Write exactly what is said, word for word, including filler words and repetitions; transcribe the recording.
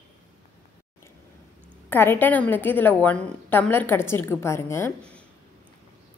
கரெக்டாக நம்மளுக்கு இதில் ஒன் டம்ளர் கிடச்சிருக்கு பாருங்கள்.